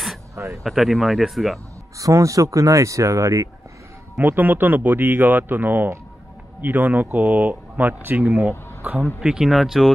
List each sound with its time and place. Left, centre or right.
0.7 s speech: centre
2.0 s speech: right
4.2 s speech: right
9.2 s speech: centre